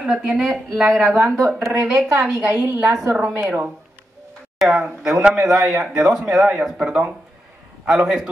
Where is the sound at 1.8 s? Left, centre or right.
Centre.